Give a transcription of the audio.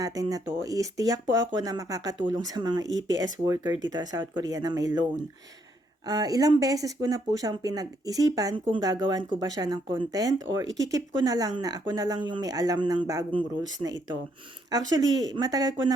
Natin na to is tiyak po ako na makakatulong sa mga EPS worker dito sa South Korea na may loan. Ilang beses ko na po siyang pinag-isipan kung gagawan ko ba siya ng content or iki-keep ko na lang na ako na lang yung may alam ng bagong rules na ito. Actually, matagal ko na